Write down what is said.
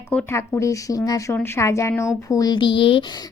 ঠাকুরের সিংহাসন সাজানো ফুল দিয়ে।